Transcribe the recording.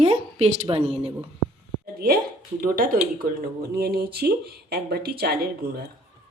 Paste বানিয়ে নেব। দিয়ে ডোটা তৈরি করে নেব। নিয়ে নিয়েছি এক বাটি চালের গুঁড়া।